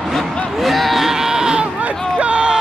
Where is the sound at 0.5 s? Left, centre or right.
Centre.